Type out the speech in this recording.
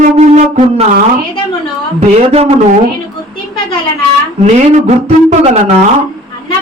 లింగములకున్న భేదమును భేదమును నేను గుర్తింపగలనా? నేను గుర్తింపగలనా? అన్న.